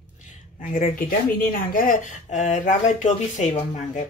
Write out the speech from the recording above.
நாங்கள் இறக்கிட்டோம். இனி நாங்கள் ரவை டொபி செய்வோம். நாங்கள்.